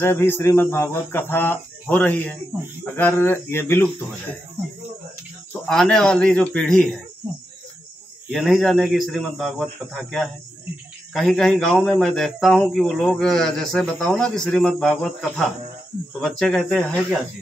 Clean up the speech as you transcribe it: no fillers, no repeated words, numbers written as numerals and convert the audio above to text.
भी श्रीमद् भागवत कथा हो रही है, अगर ये विलुप्त हो जाए तो आने वाली जो पीढ़ी है ये नहीं जानेगी श्रीमद् भागवत कथा क्या है। कहीं कहीं गांव में मैं देखता हूँ कि वो लोग, जैसे बताओ ना कि श्रीमद् भागवत कथा, तो बच्चे कहते हैं है क्या चीज़।